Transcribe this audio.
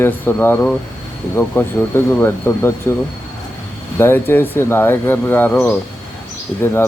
చేస్తున్నారు. ఇంకొక షూటింగ్ పెడుతుండొచ్చు. దయచేసి నాయకన్ గారు, ఇది నా.